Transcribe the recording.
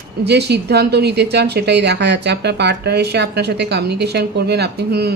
যে সিদ্ধান্ত নিতে চান সেটাই দেখা যাচ্ছে। আপনার পার্টনার এসে আপনার সাথে কমিউনিকেশন করবেন, আপনি।